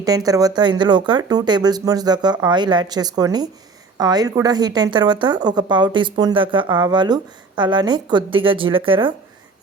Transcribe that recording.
Heat అయిన తర్వాత ఇందులో ఒక 2 టేబుల్ స్పూన్స్ దాకా ఆయిల్ యాడ్ చేసుకొని, ఆయిల్ కూడా హీట్ అయిన తర్వాత ఒక పావు టీ స్పూన్ దాకా ఆవాలు, అలానే కొద్దిగా జీలకర్ర.